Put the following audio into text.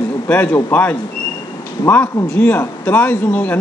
O PED ou o PAD, marca um dia, traz o